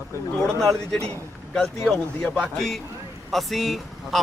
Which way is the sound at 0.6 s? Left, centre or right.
Centre.